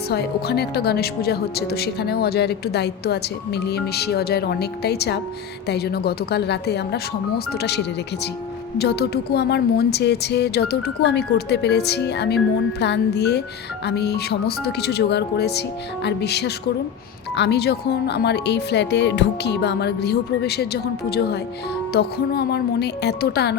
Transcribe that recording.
হয়, ওখানে একটা গণেশ পূজা হচ্ছে, তো সেখানেও অজয়ের একটু দায়িত্ব আছে। মিলিয়ে মিশিয়ে অজয়ের অনেকটাই চাপ, তাই জন্য গতকাল রাতে আমরা সমস্তটা সেরে রেখেছি। যতটুকু আমার মন চেয়েছে, যতটুকু আমি করতে পেরেছি, আমি মন প্রাণ দিয়ে আমি সমস্ত কিছু জোগাড় করেছি। আর বিশ্বাস করুন, আমি যখন আমার এই ফ্ল্যাটে ঢুকি বা আমার গৃহপ্রবেশের যখন পুজো হয়, তখনও আমার মনে এতটা আনন্দ।